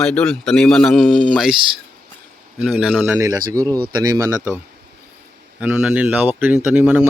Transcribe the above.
Idol, taniman ng mais. Ano, inano na nila. Siguro taniman na to. Ano na nila, lawak din yung taniman ng